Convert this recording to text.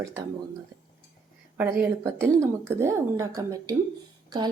പെടുത്താൻ പോകുന്നത്. വളരെ എളുപ്പത്തിൽ നമുക്കിത് ഉണ്ടാക്കാൻ പറ്റും. കാൽ